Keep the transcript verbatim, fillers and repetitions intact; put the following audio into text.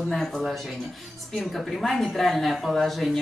Положение. Спинка прямая, нейтральное положение.